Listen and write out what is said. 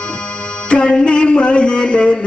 கன்னிமயிலே.